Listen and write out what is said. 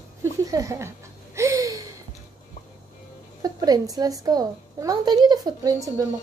Footprints, let's go. Memang tadi ada footprints sebelum.